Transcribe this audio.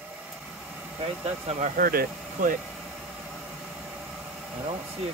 Okay, that time I heard it click. I don't see a